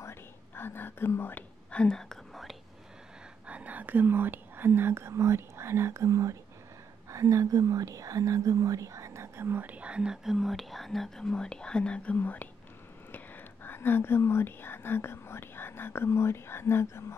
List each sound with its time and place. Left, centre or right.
0.0 s whispering: left
1.7 s whispering: centre
3.4 s speech: centre
10.3 s speech: centre; by 17.0 s left